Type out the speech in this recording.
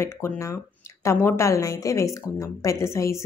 పెట్టుకున్న టమోటాలను అయితే వేసుకుందాం. పెద్ద సైజు.